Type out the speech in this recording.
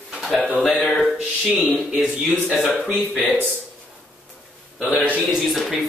That the letter Shin is used as a prefix. The letter Shin is used as a prefix.